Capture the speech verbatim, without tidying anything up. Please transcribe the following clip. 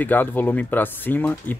Ligado, volume para cima e